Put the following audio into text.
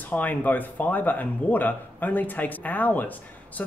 High in both fiber and water only takes hours. So